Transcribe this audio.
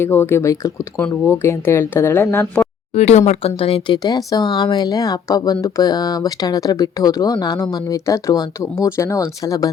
ಬೇಗ ಹೋಗಿ, ಬೈಕಲ್ಲಿ ಕುತ್ಕೊಂಡು ಹೋಗಿ ಅಂತ ಹೇಳ್ತಾ ಇದ್ದಾಳೆ. ನಾನು ವಿಡಿಯೋ ಮಾಡ್ಕೊತ ನಿಂತಿದ್ದೆ. ಸೊ ಆಮೇಲೆ ಅಪ್ಪ ಬಂದು ಬಸ್ ಸ್ಟ್ಯಾಂಡ್ ಹತ್ರ ಬಿಟ್ಟು ಹೋದರು. ನಾನು, ಮನ್ವಿತಾ, ಧ್ರುವಂತು ಮೂರು ಜನ ಒಂದ್ಸಲ.